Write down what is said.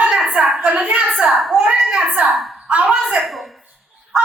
कणण्याचा, ओरडण्याचा आवाज येतो.